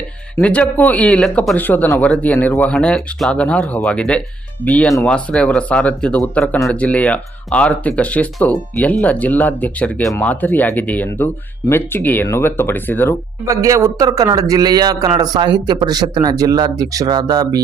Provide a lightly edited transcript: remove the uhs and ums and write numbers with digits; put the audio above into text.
ನಿಜಕ್ಕೂ ಈ ಲೆಕ್ಕ ಪರಿಶೋಧನಾ ವರದಿಯ ನಿರ್ವಹಣೆ ಶ್ಲಾಘನಾರ್ಹವಾಗಿದೆ. ಬಿಎನ್ ವಾಸ್ರೆ ಅವರ ಸಾರಥ್ಯದ ಉತ್ತರ ಕನ್ನಡ ಜಿಲ್ಲೆಯ ಆರ್ಥಿಕ ಶಿಸ್ತು ಎಲ್ಲ ಜಿಲ್ಲಾಧ್ಯಕ್ಷರಿಗೆ ಮಾದರಿಯಾಗಿದೆ ಎಂದು ಮೆಚ್ಚುಗೆಯನ್ನು ವ್ಯಕ್ತಪಡಿಸಿದರು. ಈ ಬಗ್ಗೆ ಉತ್ತರ ಕನ್ನಡ ಜಿಲ್ಲೆಯ ಕನ್ನಡ ಸಾಹಿತ್ಯ ಪರಿಷತ್ತಿನ ಜಿಲ್ಲಾಧ್ಯಕ್ಷರಾದ ಬಿ.